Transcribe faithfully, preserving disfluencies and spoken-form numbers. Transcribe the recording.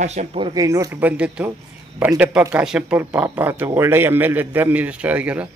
ಕಾಶಂಪುರ್ಗೆ ಇನ್ನೊಟ್ಟು ಬಂದಿತ್ತು. ಬಂಡೆಪ್ಪ ಕಾಶೆಂಪುರ್ ಪಾಪ ಆತು, ಒಳ್ಳೆ M L A ಇದ್ದ, ಮಿನಿಸ್ಟರ್ ಆಗ್ಯಾರ.